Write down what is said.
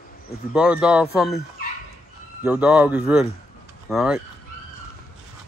If you bought a dog from me, your dog is ready. All right.